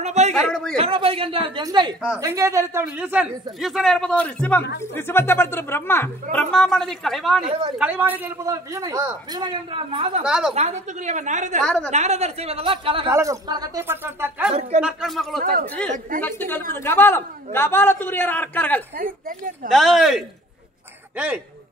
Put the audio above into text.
சரவண பொய்கை என்றால் கங்கை. எங்கே தரித்தவன் ஈசன். ஈசன் இருப்பதோ ஒரு சிவம். சிவத்தை படுத்துற பிரம்மா. பிரம்மா மனைவி கலைவாணி. கலைவாணி இருப்பதோ வீணை. வீணை என்றால் நாதம். நாதத்துக்குரியவன் நாரதர். நாரதர் செய்வதெல்லாம் கலகம். கலகத்தை பற்ற தக்கன். தக்கன் மகளோ சக்தி. சக்தி கல்பது கபாலம். கபாலத்துக்குரிய அரக்கர்கள். டேய் டேய்.